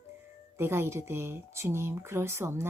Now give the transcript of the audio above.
내가 이르되 주님 그럴 수 없나.